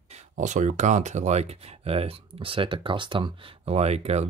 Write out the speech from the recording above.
Also, you can't like set a custom like